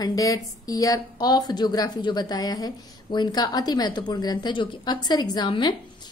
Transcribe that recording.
100 year of geography जो बताया है वो इनका अति महत्वपूर्ण ग्रंथ है, जो कि अक्सर एग्जाम में